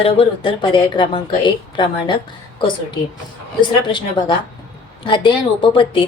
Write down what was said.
बरोबर उत्तर पर्याय क्रमांक 1, प्रमाणक कसोटी. दुसरा प्रश्न बघा, अध्ययन उपपत्तीत.